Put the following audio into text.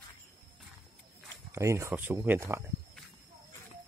Đây là khẩu súng huyền thoại.